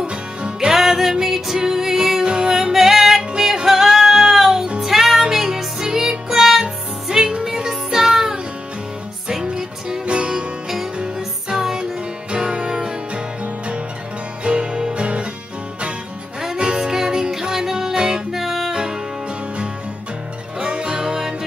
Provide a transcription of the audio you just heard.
Gather me to you and make me whole. Tell me your secrets, sing me the song, sing it to me in the silent dawn. And it's getting kinda late now. Oh, I wonder.